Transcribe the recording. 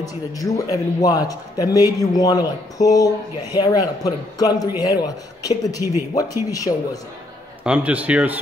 Either Drew or Evan watched that made you want to like pull your hair out or put a gun through your head or kick the TV? What TV show was it? I'm just here.